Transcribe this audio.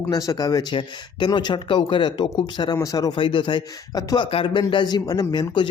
ફૂગનાશક આવે છે તેનો છંટકાવ કરે તો ખૂબ સારામાં સારો ફાયદો થાય, અથવા કાર્બેન્ડાઝિમ અને મેન્કોઝેબ.